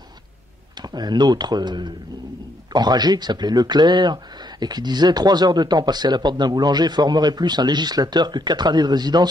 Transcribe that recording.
Un autre enragé qui s'appelait Leclerc et qui disait « 3 heures de temps passées à la porte d'un boulanger formerait plus un législateur que 4 années de résidence.